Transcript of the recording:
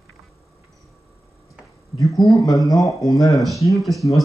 Du coup, maintenant, on a la machine. Qu'est-ce qu'il nous reste?